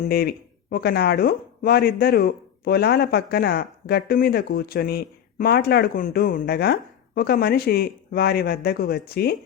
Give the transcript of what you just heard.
ఉండేవి. ఒకనాడు వారిద్దరూ పొలాల పక్కన గట్టు మీద కూర్చొని మాట్లాడుకుంటూ ఉండగా ఒక మనిషి వారి వద్దకు వచ్చి.